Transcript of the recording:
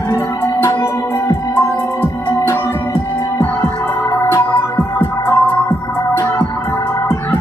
(no speech)